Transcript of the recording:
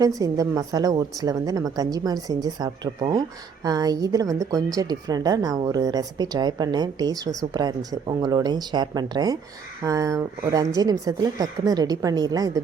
Friends, இந்த மசாலா ஓட்ஸில் வந்து நம்ம கஞ்சி மாதிரி செஞ்சு சாப்பிட்ருப்போம். இதில் வந்து கொஞ்சம் டிஃப்ரெண்ட்டாக நான் ஒரு ரெசிபி ட்ரை பண்ணேன். டேஸ்ட் சூப்பராக இருந்துச்சு. உங்களோடையும் ஷேர் பண்ணுறேன். ஒரு 5 நிமிஷத்தில் டக்குன்னு ரெடி பண்ணிடலாம். இது.